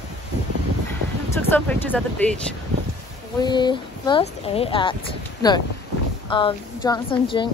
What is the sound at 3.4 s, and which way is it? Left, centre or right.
Speech, centre.